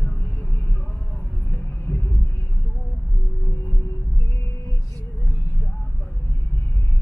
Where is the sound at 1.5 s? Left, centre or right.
Left.